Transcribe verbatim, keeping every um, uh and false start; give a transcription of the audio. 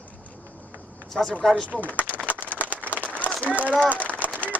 Σας ευχαριστούμε. Σήμερα.